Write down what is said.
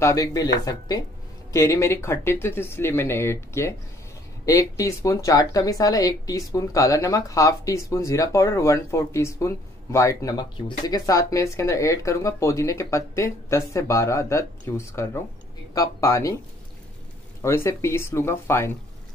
मुताबिक भी ले सकते हैं। केरी मेरी खट्टी थी तो इसलिए मैंने ऐड किया। 1 टीस्पून चाट का मसाला, 1 टीस्पून काला नमक, हाफ टी स्पून जीरा powder, 1/4 teaspoon white नमक यूज। इसी के साथ मैं इसके अंदर ऐड करूंगा पुदीने के पत्ते, 10 से 12 अदद यूज कर रहा हूँ। 1 कप पानी और इसे पीस लूंगा फाइन।